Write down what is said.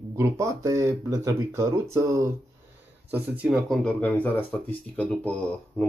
Grupate, le trebuie căruță, să se țină cont de organizarea statistică după